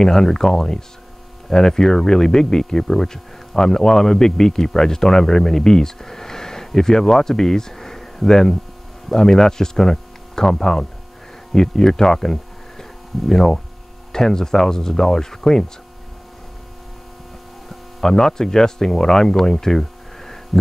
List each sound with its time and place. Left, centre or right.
0.0 s speech: centre
17.6 s speech: centre